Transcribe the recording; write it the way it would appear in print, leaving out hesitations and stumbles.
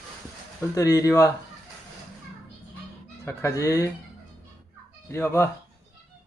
똘똘이 이리 와. 착하지? 이리 와봐.